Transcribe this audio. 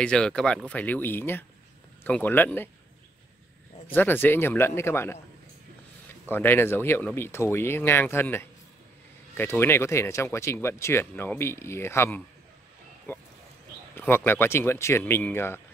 Bây giờ các bạn cũng phải lưu ý nhé, không có lẫn đấy. Rất là dễ nhầm lẫn đấy các bạn ạ. Còn đây là dấu hiệu nó bị thối ngang thân này. Cái thối này có thể là trong quá trình vận chuyển nó bị hầm, hoặc là quá trình vận chuyển mình.